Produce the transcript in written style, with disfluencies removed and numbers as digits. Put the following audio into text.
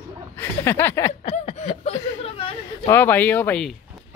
ओ भाई, ओ भाई।